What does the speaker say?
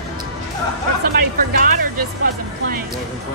But somebody forgot or just wasn't playing?